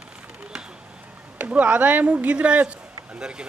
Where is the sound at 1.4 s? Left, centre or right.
Right.